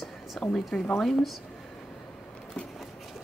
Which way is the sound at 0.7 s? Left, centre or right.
Centre.